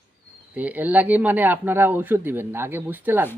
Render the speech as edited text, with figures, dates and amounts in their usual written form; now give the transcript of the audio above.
তে এর লাগি মানে আপনারা ওষুধ দিবেন না, আগে বুঝতে লাগবে।